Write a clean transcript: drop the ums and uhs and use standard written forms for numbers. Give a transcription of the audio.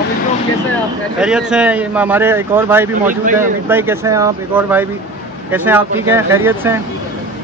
कैसे हैं आप? खैरियत से हैं। हमारे एक और भाई भी मौजूद हैं। अमित भाई कैसे हैं आप? एक और भाई भी कैसे हैं आप? ठीक हैं, खैरियत से हैं?